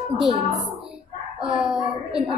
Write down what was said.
Games. In a